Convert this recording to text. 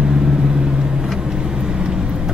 (no speech)